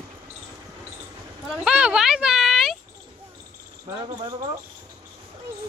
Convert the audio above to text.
Bye bye. Bye bye করো।